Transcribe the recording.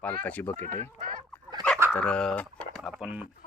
पालकाची बकेट आहे. तर आपण.